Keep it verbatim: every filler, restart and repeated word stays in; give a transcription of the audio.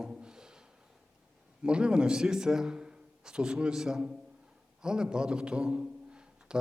Можливо, не всіх це стосується, але багато хто.